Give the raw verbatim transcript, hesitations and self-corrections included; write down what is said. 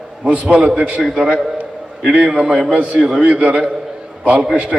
Municipal ಅಧ್ಯಕ್ಷರಿದ್ದಾರೆ, ಇಡೀ ನಮ್ಮ M L C Ravi ಇದ್ದಾರೆ, ಬಾಲಕೃಷ್ಣ.